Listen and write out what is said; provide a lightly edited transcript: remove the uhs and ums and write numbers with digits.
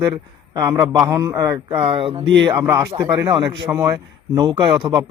আমরা বাহন দিয়ে আমরা আসতে পারি না, অনেক সময় নৌকায় অথবা।